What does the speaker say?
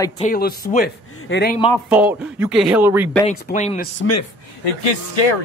Like Taylor Swift. It ain't my fault. You can Hilary Banks blame the Smith. It gets scary.